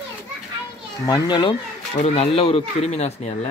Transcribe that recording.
மஞ்சளும் ஒரு நல்ல ஒரு கிருமி நாசினி அல்ல.